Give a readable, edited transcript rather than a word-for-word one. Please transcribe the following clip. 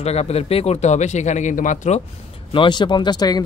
টাকা আপনাদের পে করতে হবে, সেখানে কিন্তু মাত্র 950 টাকা কিন্তু।